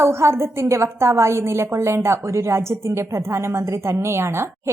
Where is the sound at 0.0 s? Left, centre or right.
Right.